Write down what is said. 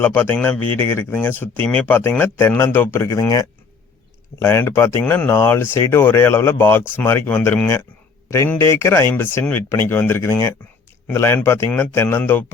பார்த்தீங்கன்னா வீடு இருக்குதுங்க. சுற்றியுமே பார்த்தீங்கன்னா தென்னந்தோப்பு இருக்குதுங்க. லேண்டு பார்த்தீங்கன்னா 4 சைடு ஒரே அளவில் பாக்ஸ் மாதிரிக்கு வந்துருங்க. 2 ஏக்கர் 50 சென்ட் விற்பனைக்கு வந்திருக்குதுங்க. இந்த லேண்ட் பார்த்தீங்கன்னா தென்னந்தோப்பு.